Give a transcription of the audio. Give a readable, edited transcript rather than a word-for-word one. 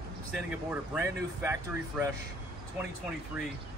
Standing aboard a brand new factory fresh 2023